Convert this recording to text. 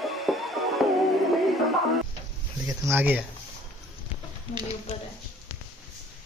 ठीक है, तुम आगे है। मम्मी ऊपर है।